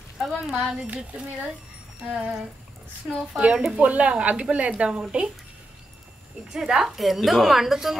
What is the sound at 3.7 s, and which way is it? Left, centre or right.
A woman's voice, right.